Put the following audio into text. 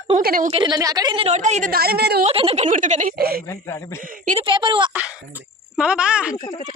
ಹೂ ಕಣೆ, ಹೂ ಕಣೆ. ನಾನು ಆ ಕಡೆಯಿಂದ ನೋಡ್ತಾ ಇದ್ದು ದಾಳಿಂಬೆ ಹೂವು ಕಂಡು ಕಂಡ್ಬಿಡ್ತು ಕಣೆ. ಇದು ಪೇಪರ್ ಹೂವು. ಮಾಮ ಬಾ.